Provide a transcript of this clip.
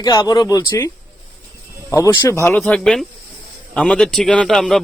আবারও বলছি, অবশ্যই ভালো থাকবেন। আমাদের ঠিকানাটা আমরা।